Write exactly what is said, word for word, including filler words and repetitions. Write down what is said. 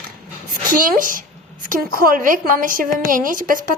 Z kimś, z kimkolwiek mamy się wymienić bez.